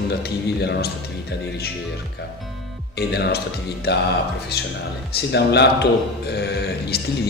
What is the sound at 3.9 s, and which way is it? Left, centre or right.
Speech, left.